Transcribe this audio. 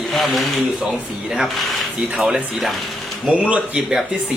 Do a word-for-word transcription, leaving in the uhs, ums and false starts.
ผ้ามุ้งมีอยู่สองสีนะครับ สีเทาและสีดำมุ้งลวดจีบแบบที่